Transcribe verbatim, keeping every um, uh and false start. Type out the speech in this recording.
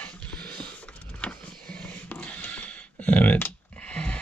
Evet.